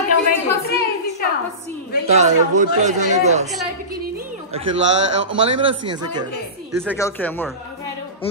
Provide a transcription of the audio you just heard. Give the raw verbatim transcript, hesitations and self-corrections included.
Então vem com três, então. Assim. Tá, eu vou trazer um negócio. Aquele lá é pequenininho. Aquele lá é uma lembrancinha, você quer? Esse aqui é o quê, amor? Eu quero.